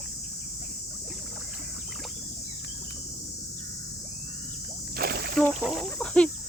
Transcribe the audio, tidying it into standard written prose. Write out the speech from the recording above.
โอ้โห